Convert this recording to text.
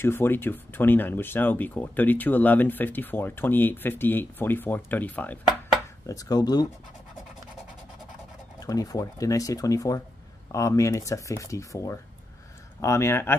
242, 29, which that will be cool. 32, 11, 54, 28, 58, 44, 35. Let's go blue. 24. Didn't I say 24? Oh, man, it's a 54. Oh, man, I